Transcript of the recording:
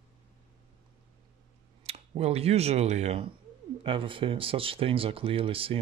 Well, usually everything, such things are clearly seen.